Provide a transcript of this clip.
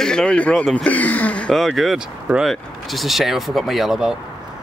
No, you brought them. Oh, good. Right. Just a shame I forgot my yellow belt.